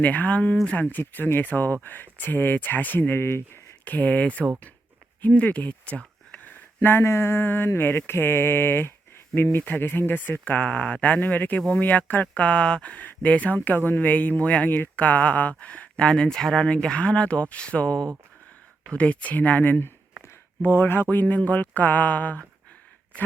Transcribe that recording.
항상 집중해서 제 자신을 계속 힘들게 했죠. 나는 왜 이렇게 밋밋하게 생겼을까? 나는 왜 이렇게 몸이 약할까? 내 성격은 왜 이 모양일까? 나는 잘하는 게 하나도 없어. 도대체 나는 뭘 하고 있는 걸까?